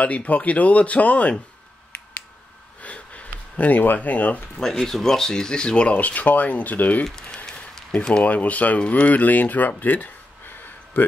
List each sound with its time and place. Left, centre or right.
0.0 s speech: left
2.8 s a sound: left
4.6 s speech: centre
5.9 s speech: left
7.1 s speech: centre
8.1 s speech: left
10.6 s a sound: left